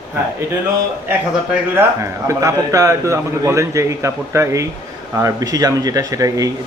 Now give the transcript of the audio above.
হ্যাঁ, এটা হলো 1000 টাকা করে। হ্যাঁ, আপনি কাপড়টা একটু আমাকে বলেন যে এই কাপড়টা এই, আর বেশি জামি যেটা সেটা এই।